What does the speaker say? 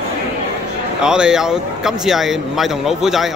我哋又今次係唔係同老虎仔？